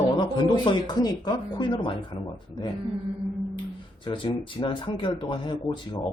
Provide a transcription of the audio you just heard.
워낙 변동성이 크니까 코인으로 많이 가는 것 같은데 제가 지금 지난 3개월 동안 하고 지금.